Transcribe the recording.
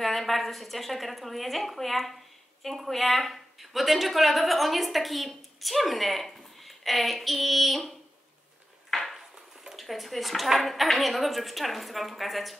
Bardzo się cieszę, gratuluję, dziękuję. Dziękuję. Bo ten czekoladowy, on jest taki ciemny. I czekajcie, to jest czarny. A nie, no dobrze, przy czarnym chcę wam pokazać.